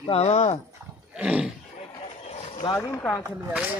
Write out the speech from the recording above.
कहवा? बागी में कहाँ खेले जावे?